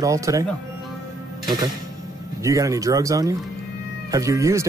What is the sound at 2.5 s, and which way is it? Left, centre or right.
Speech, centre.